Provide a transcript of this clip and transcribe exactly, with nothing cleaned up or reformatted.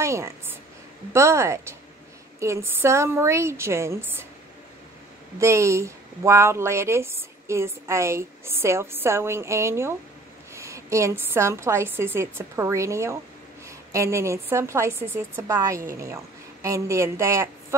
Plants. But in some regions, the wild lettuce is a self-sowing annual. In some places it's a perennial, and then in some places it's a biennial. And then that